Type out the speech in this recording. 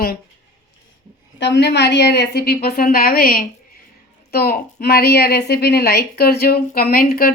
તમને મારી આ રેસીપી પસંદ આવે તો મારી આ રેસીપીને લાઈક કરજો, કમેન્ટ કરજો.